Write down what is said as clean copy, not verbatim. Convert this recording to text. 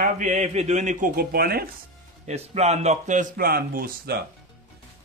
Have here, if you're doing the Cocoponics, it's Plant Doctor's Plant Booster.